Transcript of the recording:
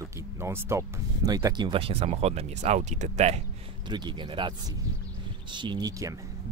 Sztuki non-stop. No i takim właśnie samochodem jest Audi TT drugiej generacji z silnikiem.